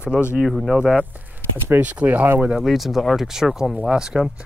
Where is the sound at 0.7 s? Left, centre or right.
Right.